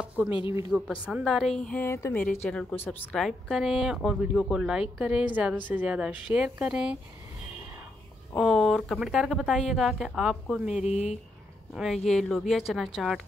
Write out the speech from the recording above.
आपको मेरी वीडियो पसंद आ रही है तो मेरे चैनल को सब्सक्राइब करें और वीडियो को लाइक करें, ज़्यादा से ज़्यादा शेयर करें और कमेंट करके बताइएगा कि आपको मेरी ये लोबिया चना चाट।